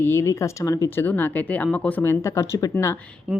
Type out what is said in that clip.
ఏది కష్టం అనిపించదు. నాకైతే అమ్మ కోసం ఎంత ఖర్చు పెట్టినా.